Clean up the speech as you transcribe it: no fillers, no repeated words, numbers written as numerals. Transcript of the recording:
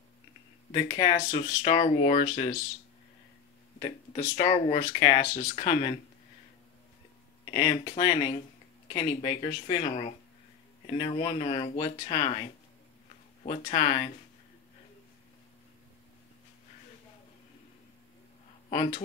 The cast of Star Wars is the Star Wars cast is coming and planning Kenny Baker's funeral, and they're wondering what time. On Twitter.